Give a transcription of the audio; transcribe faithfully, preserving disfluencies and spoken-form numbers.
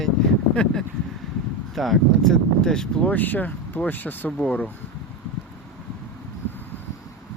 Так, ну це теж площа, площа собору.